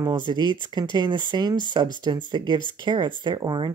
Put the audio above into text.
Animals it eats contain the same substance that gives carrots their orange.